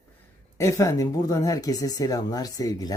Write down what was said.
Efendim buradan herkese selamlar, sevgiler.